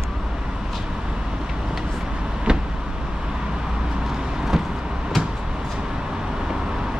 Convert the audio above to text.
(no speech)